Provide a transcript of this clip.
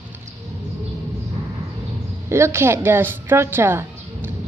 Look at the structure.